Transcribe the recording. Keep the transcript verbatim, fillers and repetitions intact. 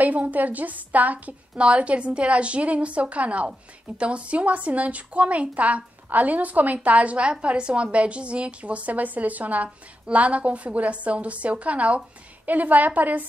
Vão ter destaque na hora que eles interagirem no seu canal. Então, se um assinante comentar, ali nos comentários vai aparecer uma badgezinha que você vai selecionar lá na configuração do seu canal. Ele vai aparecer.